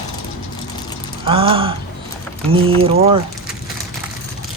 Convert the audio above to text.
Ah, mirror.